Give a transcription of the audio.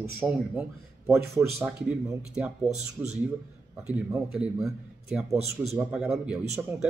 Ou só um irmão, pode forçar aquele irmão que tem a posse exclusiva, aquele irmão, aquela irmã que tem a posse exclusiva a pagar aluguel. Isso acontece.